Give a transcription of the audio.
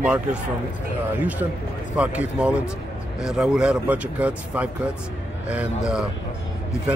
Marquez from Houston fought Keith Mullins, and Raul had a bunch of cuts, 5 cuts, and defended.